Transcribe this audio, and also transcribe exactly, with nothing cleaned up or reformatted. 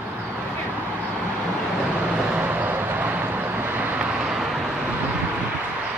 (no speech)